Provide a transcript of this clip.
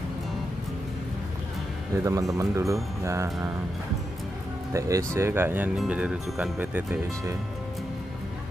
Ini teman-teman dulu yang TEC kayaknya ini menjadi rujukan PT TEC.